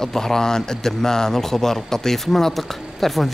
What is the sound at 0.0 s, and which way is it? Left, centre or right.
A man's voice, centre.